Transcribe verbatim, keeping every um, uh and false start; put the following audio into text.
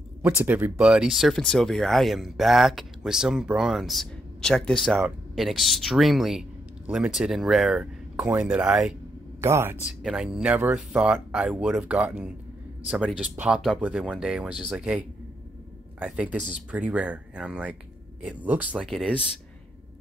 What's up, everybody? Surfin' Silver here. I am back with some bronze. Check this out. An extremely limited and rare coin that I got, and I never thought I would have gotten. Somebody just popped up with it one day and was just like, hey, I think this is pretty rare. And I'm like, it looks like it is.